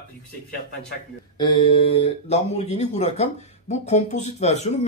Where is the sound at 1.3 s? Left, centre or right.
Centre.